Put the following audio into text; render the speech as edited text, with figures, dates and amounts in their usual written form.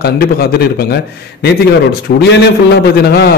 கண்டிப்பாக காத்துட்டு இருப்பாங்க. நேற்றுக்கு அவரோட ஸ்டுடியோலே ஃபுல்லாக பார்த்தீங்கன்னா.